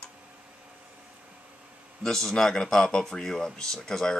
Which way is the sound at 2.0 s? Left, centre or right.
Centre.